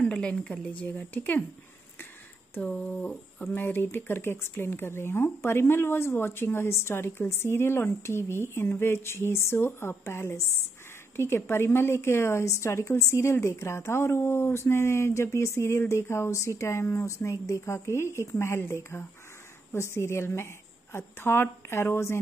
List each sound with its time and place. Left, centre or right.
0.0 s a woman's voice: centre
2.6 s a woman's voice: centre
3.5 s a woman's voice: left